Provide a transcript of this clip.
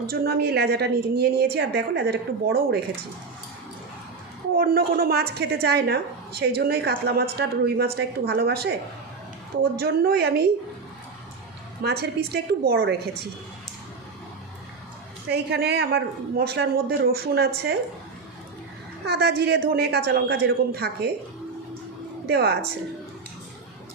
জন্য আমি এই লেজাটা নিয়ে নিয়েছি। আর দেখো লেজাটা একটু বড়ও রেখেছি। ও অন্য কোনো মাছ খেতে চায় না, সেই জন্যই কাতলা মাছটা, রুই মাছটা একটু ভালোবাসে, তো ওর জন্যই আমি মাছের পিসটা একটু বড় রেখেছি। তো এইখানে আমার মশলার মধ্যে রসুন আছে, আদা, জিরে, ধনে, কাঁচা লঙ্কা যেরকম থাকে দেওয়া আছে।